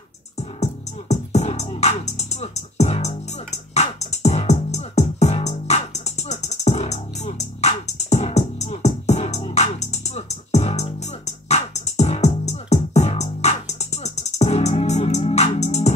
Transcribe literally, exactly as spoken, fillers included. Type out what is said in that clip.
(no speech)